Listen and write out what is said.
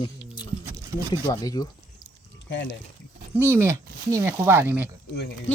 นี่สุดยอดเลยอยู่ แค่ไหน นี่แม่ นี่แม่ครูบานี่แม่ เออ นี่